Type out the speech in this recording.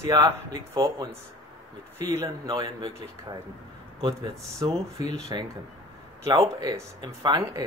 Jahr liegt vor uns mit vielen neuen Möglichkeiten. Gott wird so viel schenken. Glaub es, empfang es.